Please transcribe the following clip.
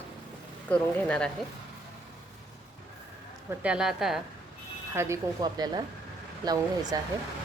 करून घेणार आहे. व त्याला आता हळदी कुंकू आपल्याला लावून घ्यायचं आहे.